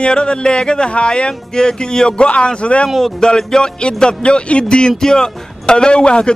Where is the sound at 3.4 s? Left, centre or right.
Centre.